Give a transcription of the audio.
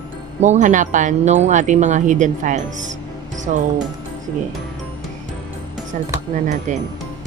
mong hanapan nung ating mga hidden files. So, sige. Salpak na natin.